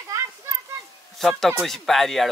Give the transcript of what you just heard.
Saptakoshi पारियाड।